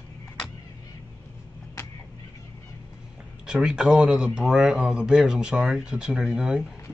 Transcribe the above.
Tarik Cohen of the Bears, I'm sorry, to 299.